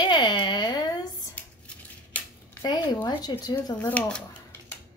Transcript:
Is, babe, why'd you do the little...